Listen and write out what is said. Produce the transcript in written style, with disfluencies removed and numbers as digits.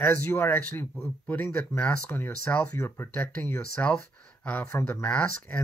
As you are actually putting that mask on yourself, you're protecting yourself from the mask. And